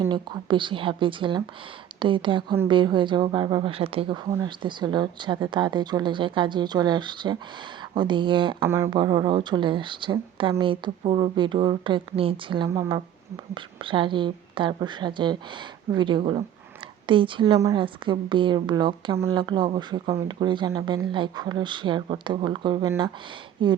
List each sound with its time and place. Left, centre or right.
0.0 s a woman's voice: centre